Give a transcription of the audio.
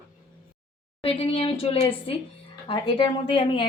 বেটে নিয়ে আমি চলে এসেছি। আর এটার মধ্যেই আমি